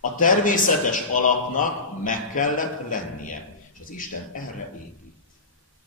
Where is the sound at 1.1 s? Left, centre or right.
Left.